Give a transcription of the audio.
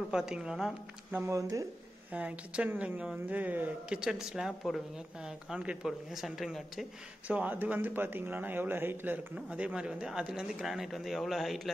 பார்த்தீங்கன்னா நம்ம வந்து கிச்சனில் இங்கே வந்து கிச்சன் ஸ்லாப் போடுவீங்க, கான்க்ரீட் போடுவீங்க, சென்ட்ரிங் அடிச்சு. ஸோ அது வந்து பார்த்தீங்கன்னா எவ்வளோ ஹைட்டில் இருக்கணும், அதே மாதிரி வந்து அதுலேருந்து கிரானைட் வந்து எவ்வளோ ஹைட்டில்.